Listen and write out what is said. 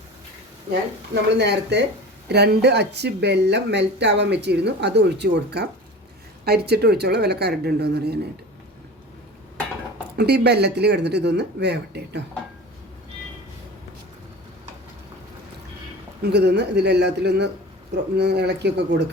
നമ്മൾ നേരത്തെ 2 അച്ച് വെല്ലം മെൽറ്റാവാൻ വെച്ചിരുന്നു, അത് ഒഴിച്ച് കൊടുക്കാം. അരിച്ചിട്ട് ഒഴിച്ചോളാം, വില കരടുണ്ടോയെന്ന് അറിയാനായിട്ട്. എന്നിട്ട് ഈ വെല്ലത്തിൽ കിടന്നിട്ട് ഇതൊന്ന് വേവട്ടെ കേട്ടോ. നമുക്കിതൊന്ന് ഇതിലെല്ലാത്തിലൊന്ന് ഇളക്കിയൊക്കെ കൊടുക്കാം.